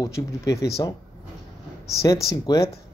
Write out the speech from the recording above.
O tipo de perfeição. 150.